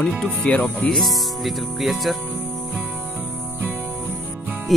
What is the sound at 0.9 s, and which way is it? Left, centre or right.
Speech, centre.